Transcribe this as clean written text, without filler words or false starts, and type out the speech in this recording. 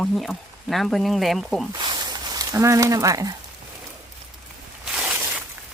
เหี่ยว น้ำเพิ่นยังแหลมคม เอามาแม่น้ำอ้ายนะ